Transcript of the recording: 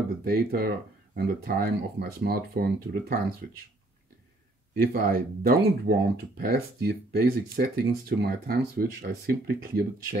The data and the time of my smartphone to the TimeSwitch. If I don't want to pass the basic settings to my TimeSwitch, I simply clear the check.